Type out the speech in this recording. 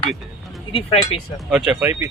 ఇది fry piece sir. అచ్చా, fry piece.